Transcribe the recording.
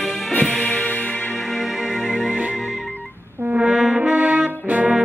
(no speech)